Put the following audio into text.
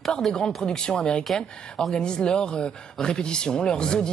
Des grandes productions américaines organisent leurs répétitions, leurs auditions.